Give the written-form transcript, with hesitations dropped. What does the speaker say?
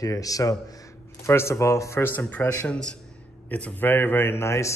Here. So first of all, first impressions, it's very, very nice.